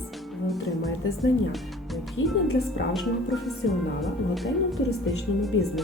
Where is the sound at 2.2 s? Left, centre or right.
Left.